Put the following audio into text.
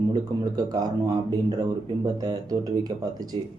முழுக்க முழுக்க காரணம் அப்படின்ற ஒரு பிம்பத்தை தோற்றுவிக்க பார்த்துச்சு.